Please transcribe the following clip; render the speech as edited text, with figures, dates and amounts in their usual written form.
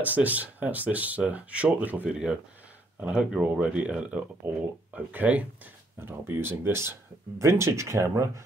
That's this short little video, and I hope you're all ready, all okay. And I'll be using this vintage camera.